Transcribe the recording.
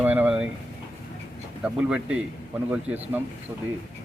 డబ్బులు పెట్టి కొనుగోలు చేస్తున్నాం. సో.